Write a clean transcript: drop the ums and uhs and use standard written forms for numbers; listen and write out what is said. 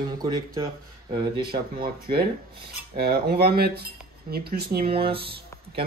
Mon collecteur d'échappement actuel. On va mettre ni plus ni moins qu'un